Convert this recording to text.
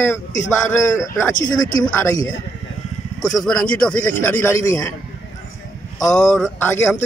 इस बार रांची से भी टीम आ रही है, कुछ उसमें रणजी ट्रॉफी के खिलाड़ी भी हैं और आगे हम तो।